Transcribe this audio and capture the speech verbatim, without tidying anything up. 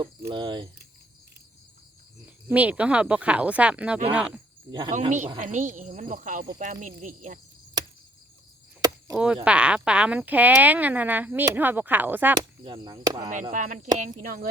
เลย มีดก็หอดบกเขาซ้ำเนาะพี่น้อง ย่าน ของมีดอันนี้มันบอกเขาบ่ปลามีดวิอะ โอ้ยป่าป่ามันแข็งอันนั้นนะมีดหอดบกเขาซ้ำ ย่านหนังปลาแล้ว บ่แม่นปลามันแข็งพี่น้องเอ้ย